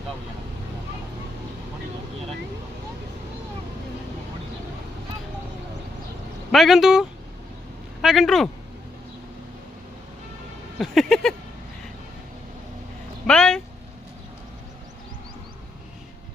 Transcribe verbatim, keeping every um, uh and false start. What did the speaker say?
By ગંતુ, હા ગંટુ, by.